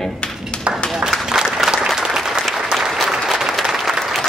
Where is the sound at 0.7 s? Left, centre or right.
Right.